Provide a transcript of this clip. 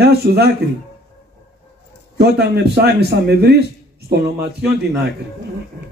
Σου δάκρυ. Και όταν με ψάχνεις θα με βρεις στο οματιόν την άκρη.